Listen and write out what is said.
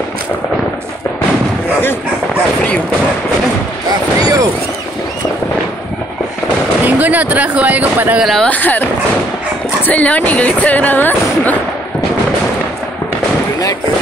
Está frío. Está frío. Ninguno trajo algo para grabar. Soy la única que está grabando.